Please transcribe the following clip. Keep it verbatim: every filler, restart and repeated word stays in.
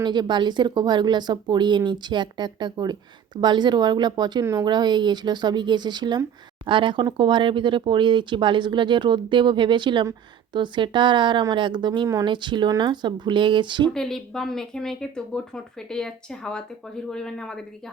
এই যে বালিশের কভারগুলো সব পরিয়ে নিচ্ছি একটা একটা করে। তো বালিশের কভারগুলো প্রচুর নোংরা হয়ে গিয়েছিলো, সবই কেচেছিলাম। আর এখন কভারের ভিতরে পরিয়ে দিচ্ছি। বালিশগুলো যে রোদ দেবো ভেবেছিলাম, তো সেটা আর আমার একদমই মনে ছিল না, সব ভুলে গেছি। ঠোঁটে লিপ বাম মেখে মেখে তবুও ঠোঁট ফেটে যাচ্ছে হাওয়াতে প্রচুর পরিমাণে আমাদের এদিকে।